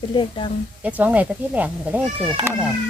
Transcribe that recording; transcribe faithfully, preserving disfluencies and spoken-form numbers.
เป็นเลขดัง เจ็ดสองไหนแต่ที่แรกมันก็เลยซื้อพอแล้ว